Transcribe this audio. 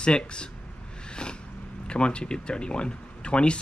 6. Come on, ticket 31. 26.